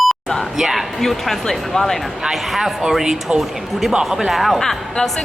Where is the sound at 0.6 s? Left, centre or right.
Centre.